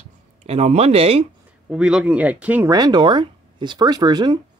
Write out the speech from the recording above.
And on Monday, we'll be looking at King Randor, his first version.